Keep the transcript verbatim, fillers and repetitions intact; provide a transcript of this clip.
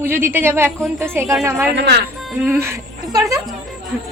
পুজো দিতে যাবো এখন, তো সেই কারণে আমার উম, চুপ করো তো।